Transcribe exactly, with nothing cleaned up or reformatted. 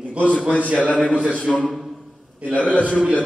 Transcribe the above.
En consecuencia, la negociación en la relación bilateral.